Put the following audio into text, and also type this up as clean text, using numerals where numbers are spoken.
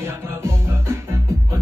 (no speech)